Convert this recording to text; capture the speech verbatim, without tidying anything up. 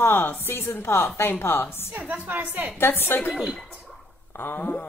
Pass, season pass, fame pass. Yeah, that's what I said. That's so cool. Oh.